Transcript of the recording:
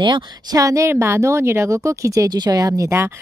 샤넬 10,000원이라고 꼭 기재해 주셔야 합니다.